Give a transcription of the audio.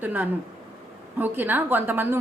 చెప్తున్నాను, ఓకేనా? కొంతమంది.